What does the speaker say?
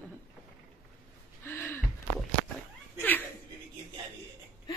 Baby गिर जा रही है।